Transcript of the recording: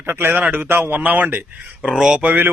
పెట్టట్లేదని అడుగుతా ఉన్నామండి. రూపాయి విలువ.